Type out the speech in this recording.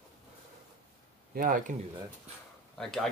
Yeah, I can do that. I